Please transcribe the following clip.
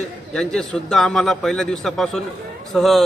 यांचे सुद्धा आम्हाला पहिल्या दिवसापासून सह.